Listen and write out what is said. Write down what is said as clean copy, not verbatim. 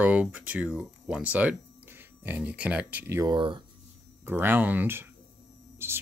Probe to one side, and you connect your ground.